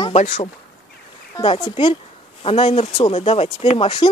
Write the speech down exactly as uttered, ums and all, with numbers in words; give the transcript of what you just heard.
Большом. Да, теперь она инерционная. Давай, теперь машина.